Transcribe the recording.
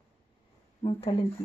Muy calentito.